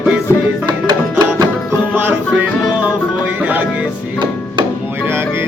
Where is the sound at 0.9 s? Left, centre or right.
Right.